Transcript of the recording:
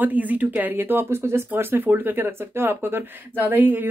Easy to carry है, तो आप उसको जस्ट पर्स में फोल्ड करके रख सकते हो। आपको अगर ज़्यादा ही